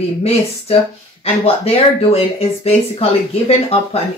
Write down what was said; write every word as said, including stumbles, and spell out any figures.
Missed. And what they're doing is basically giving up on.